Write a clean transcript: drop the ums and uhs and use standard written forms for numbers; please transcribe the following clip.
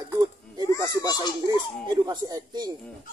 Edukasi bahasa Inggris, edukasi acting.